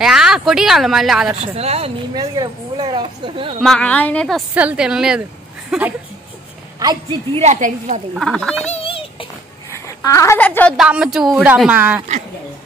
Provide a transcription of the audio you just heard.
కొడిగాల మళ్ళీ ఆదర్శ. మా ఆయన అయితే అస్సలు తినలేదు. అచ్చి తీరా తడిసిపోతాయి. ఆదర్శ వద్దమ్మ చూడమ్మా.